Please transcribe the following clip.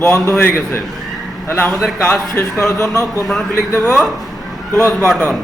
বন্ধ হয়ে গেছে। তাহলে আমাদের কাজ শেষ করার জন্য কোন বাটন ক্লিক দেব? Close button.